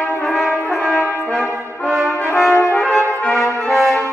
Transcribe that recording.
(no speech)